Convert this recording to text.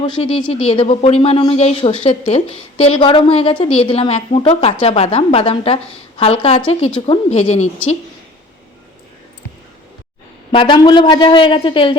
বসিয়ে দিয়েছি, দিয়ে দেবো পরিমাণ অনুযায়ী সর্ষের তেল। তেল গরম হয়ে গেছে, দিয়ে দিলাম এক মুঠো কাঁচা বাদাম। বাদামটা হালকা আছে, কিছুক্ষণ ভেজে নিচ্ছি। বাদামগুলো ভাজা হয়ে গেছে, তেল।